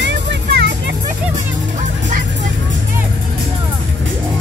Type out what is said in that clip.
Back, especially when it goes backwards, it scares me a lot.